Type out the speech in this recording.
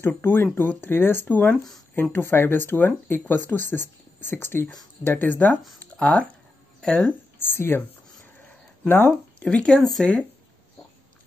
To 2 into 3 raised to 1 into 5 raised to 1 equals to 60. That is the RLCM. Now we can say